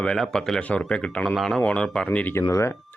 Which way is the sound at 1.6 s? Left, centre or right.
Centre.